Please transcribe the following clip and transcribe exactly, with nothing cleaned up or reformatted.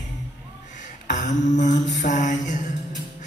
I'm on fire.